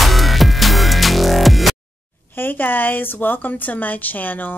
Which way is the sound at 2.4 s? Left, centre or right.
Left.